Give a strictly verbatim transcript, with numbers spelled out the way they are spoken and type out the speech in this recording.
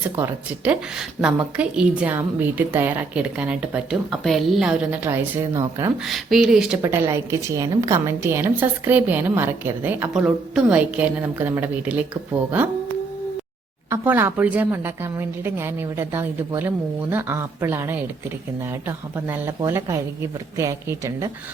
കുറച്ചിട്ട് നമുക്ക് ഈ ജാം വീട്ടിൽ തയ്യാറാക്കി എടുക്കാനായിട്ട് പറ്റും. അപ്പോൾ എല്ലാവരും ഒന്ന് ട്രൈ ചെയ്ത് നോക്കണം. വീഡിയോ ഇഷ്ടപ്പെട്ടാൽ ലൈക്ക് ചെയ്യാനും കമൻറ്റ് ചെയ്യാനും സബ്സ്ക്രൈബ് ചെയ്യാനും മറക്കരുത്. അപ്പോൾ ഒട്ടും വൈകാതെ നമുക്ക് നമ്മുടെ വീട്ടിലേക്ക് പോകാം. അപ്പോൾ ആപ്പിൾ ജാം ഉണ്ടാക്കാൻ വേണ്ടിയിട്ട് ഞാൻ ഇവിടെ ദാ ഇതുപോലെ മൂന്ന് ആപ്പിളാണ് എടുത്തിരിക്കുന്നത് കേട്ടോ. അപ്പോൾ നല്ലപോലെ കഴുകി വൃത്തിയാക്കിയിട്ടുണ്ട്.